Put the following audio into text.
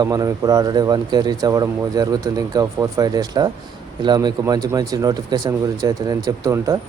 మనం ఇప్పుడు already 1K reach అవ్వడం జరుగుతుంది ఇంకా 4-5 డేస్లో. ఇలా మీకు మంచి మంచి నోటిఫికేషన్ గురించి అయితే నేను చెప్తూ ఉంటా.